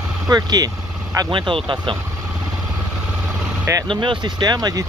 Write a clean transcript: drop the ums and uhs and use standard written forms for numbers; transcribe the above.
Por quê? Aguenta a lotação. No meu sistema de